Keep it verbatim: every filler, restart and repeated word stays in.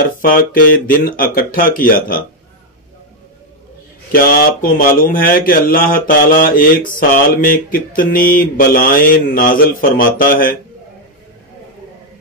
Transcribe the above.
अरफा के दिन इकट्ठा किया था। क्या आपको मालूम है कि अल्लाह ताला एक साल में कितनी बलाएं नाज़िल फरमाता है?